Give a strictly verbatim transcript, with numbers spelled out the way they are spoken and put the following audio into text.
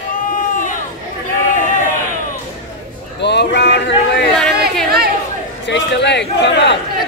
Go around her waist. Chase the leg. Come up.